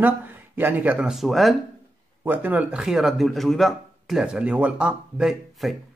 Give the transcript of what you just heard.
يعني كيعطينا السؤال ويعطينا الخيارات ديال الأجوبة ثلاثة اللي هو ال A B C.